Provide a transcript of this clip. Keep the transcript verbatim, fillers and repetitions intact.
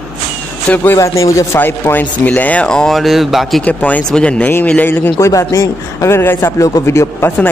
चलो कोई बात नहीं, मुझे फाइव पॉइंट्स मिले हैं और बाकी के पॉइंट्स मुझे नहीं मिले, लेकिन कोई बात नहीं। अगर गाइस आप लोगों को वीडियो पसंद